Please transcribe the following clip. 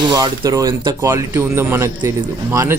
వాడుతారో, ఎంత క్వాలిటీ ఉందో మనకు తెలీదు. మన.